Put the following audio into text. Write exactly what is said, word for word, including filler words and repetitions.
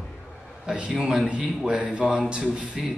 A human heat wave on two feet.